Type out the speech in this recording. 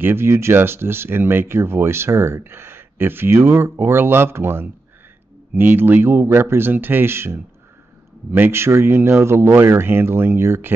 Give you justice and make your voice heard. If you or a loved one need legal representation, make sure you know the lawyer handling your case.